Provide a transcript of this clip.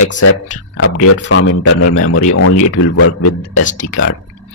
accept update from internal memory, only it will work with SD card.